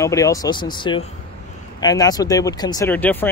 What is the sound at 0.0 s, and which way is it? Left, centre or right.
Speech, centre.